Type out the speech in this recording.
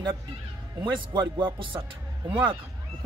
Omwezi gwali gwakusatu, omwaka.